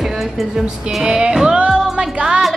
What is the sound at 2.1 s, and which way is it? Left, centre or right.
Speech, right.